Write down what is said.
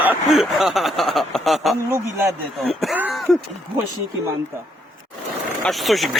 On lubi LEDy to. I głośniki Manta. Aż coś.